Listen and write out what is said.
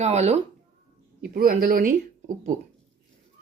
కావాలో ఇప్పుడు అందులోని ఉప్పు.